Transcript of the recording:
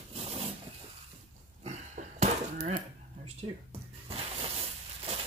All right, there's two.